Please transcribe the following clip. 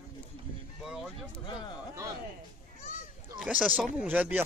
Là, ça sent bon, j'aime bien.